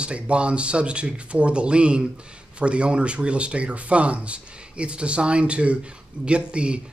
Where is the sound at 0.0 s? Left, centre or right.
Right.